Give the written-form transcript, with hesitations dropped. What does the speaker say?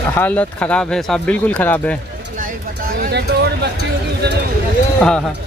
हालत ख़राब है साहब, बिल्कुल ख़राब है। उधर तो और बस्ती होगी उधर। हाँ।